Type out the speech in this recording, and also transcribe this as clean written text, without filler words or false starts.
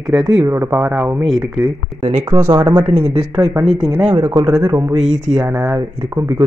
இவரோட பவராகவுமே இருக்குது. இந்த நெக்ரோசார்டை மட்டும் நீங்கள் டிஸ்ட்ராய் பண்ணிட்டீங்கன்னா இவரை கொல்றது ரொம்பவே ஈஸியானதாக இருக்கும். Because